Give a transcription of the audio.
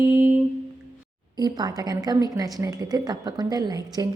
ఈ పాట కనుక మీకు నచ్చినట్లయితే తప్పకుండా లైక్ చేయండి.